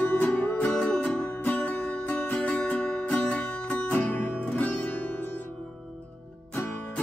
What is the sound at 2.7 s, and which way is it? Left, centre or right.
Music, centre.